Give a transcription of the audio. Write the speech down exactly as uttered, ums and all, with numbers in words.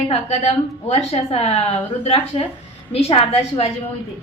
Kadam, Varsha सा- रुद्राक्ष, मी शारदा शिवाजी मोहिते.